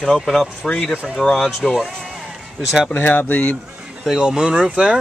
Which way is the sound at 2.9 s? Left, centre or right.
Left.